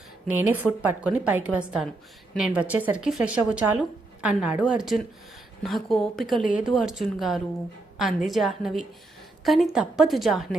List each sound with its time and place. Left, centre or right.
0.3 s a woman's voice: centre